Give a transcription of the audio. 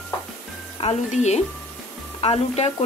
আলু দিয়ে আলুটা।